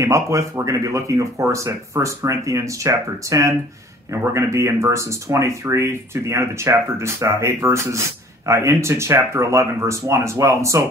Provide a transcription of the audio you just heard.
Came up with. We're going to be looking, of course, at 1 Corinthians chapter 10, and we're going to be in verses 23 to the end of the chapter, just 8 verses into chapter 11, verse 1 as well. And so